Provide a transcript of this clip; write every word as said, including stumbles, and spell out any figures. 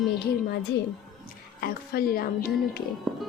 মেঘের মাঝে এক ফালি রামধনুকে।